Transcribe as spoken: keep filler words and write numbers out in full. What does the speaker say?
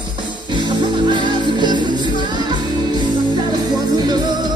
I put my eyes a different smile, like that of one who knows.